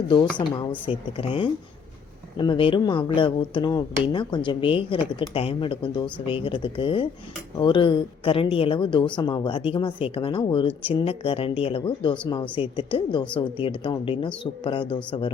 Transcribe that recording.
தோசை மாவு சேர்த்துக்கிறேன். நம்ம வெறும் மாவில் ஊற்றினோம் அப்படின்னா கொஞ்சம் வேகிறதுக்கு டைம் எடுக்கும். தோசை வேகிறதுக்கு ஒரு கரண்டி அளவு தோசை மாவு, அதிகமாக சேர்க்க வேணாம். ஒரு சின்ன கரண்டி அளவு தோசை மாவு சேர்த்துட்டு தோசை ஊற்றி எடுத்தோம் அப்படின்னா சூப்பராக தோசை வரும்.